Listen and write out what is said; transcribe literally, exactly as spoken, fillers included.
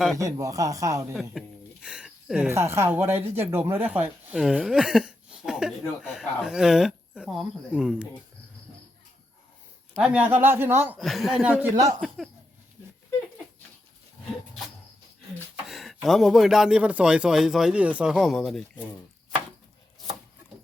เห็นบ่ค่าข้าวนี่ เออ ค่าข้าวว่าได้ที่จะดมแล้วได้ข่อย เออ หอมนี่เนาะข้าว เออ หอมเลย อืม ไปเมียก็ละพี่น้อง ได้แนวกินแล้ว เอามาเบิ่งด้านนี้มันซอยซอยซอยนี่ซอยห้อมมาบัดนี้ อืม